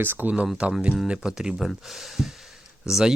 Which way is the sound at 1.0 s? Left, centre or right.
Centre.